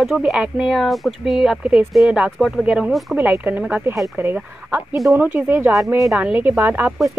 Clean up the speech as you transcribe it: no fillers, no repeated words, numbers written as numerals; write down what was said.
जो भी एक्ने या कुछ भी आपके फेस पे डार्क स्पॉट वगैरह होंगे उसको भी लाइट करने में काफ़ी हेल्प करेगा। अब ये दोनों चीज़ें जार में डालने के बाद आपको इसके